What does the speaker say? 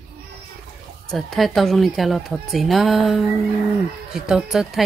Giờ thay tao rồi cha lo thọ gì nó chỉ tao chơi thay.